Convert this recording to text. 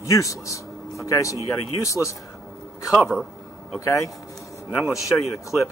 Useless. Okay, so you got a useless cover, okay? And I'm going to show you the clip.